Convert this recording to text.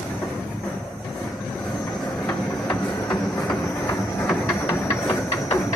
(no speech)